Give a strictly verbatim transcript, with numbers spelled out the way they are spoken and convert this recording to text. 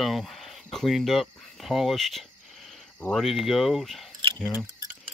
So cleaned up, polished, ready to go, you know.